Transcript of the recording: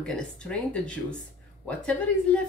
I'm gonna strain the juice. Whatever is left.